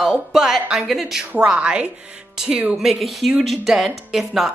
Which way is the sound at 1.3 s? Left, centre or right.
Right.